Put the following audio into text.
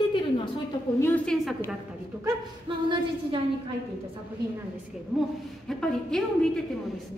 出てるのはそういった入選作だったりとか、同じ時代に描いていた作品なんですけれども、やっぱり絵を見ててもですね。